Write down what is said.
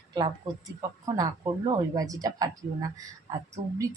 Club কর্তৃপক্ষ না করলো, ওই বাজিটা ফাটিও না। আর তুবড়ি।